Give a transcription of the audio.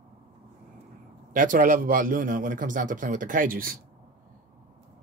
That's what I love about Luna when it comes down to playing with the kaijus.